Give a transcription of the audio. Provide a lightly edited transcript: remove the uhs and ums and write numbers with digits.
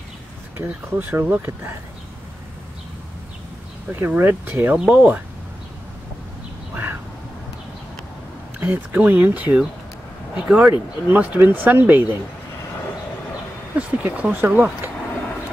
Let's get a closer look at that. Look at red-tailed boa. Wow. And it's going into my garden. It must have been sunbathing. Let's take a closer look.